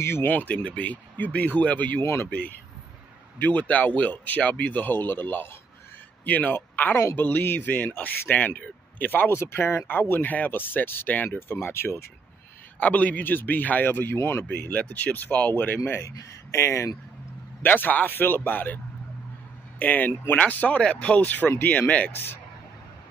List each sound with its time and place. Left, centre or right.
0.0 s speech: left
2.0 s speech: left
3.3 s speech: left
12.8 s speech: left
14.5 s speech: centre
15.8 s speech: left
17.6 s speech: left
19.8 s speech: left